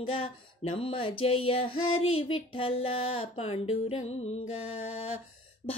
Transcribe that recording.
ನಮ್ಮ ಜಯ ಹರಿ ವಿಠಲ ಪಾಂಡುರಂಗ.